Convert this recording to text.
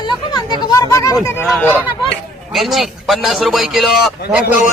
बोला. मिरची 50 रुपये किलो, 51.